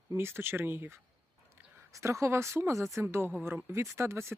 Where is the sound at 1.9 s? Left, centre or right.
Right.